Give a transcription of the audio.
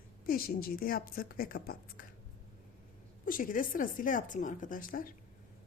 Beşinciyi de yaptık ve kapattık. Bu şekilde sırasıyla yaptım arkadaşlar.